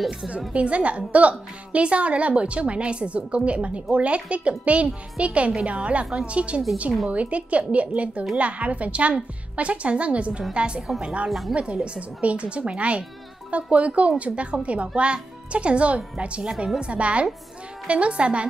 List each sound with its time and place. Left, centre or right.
0.5 s a woman's voice: right
11.2 s speech: centre
11.5 s a woman's voice: right
16.8 s a woman's voice: right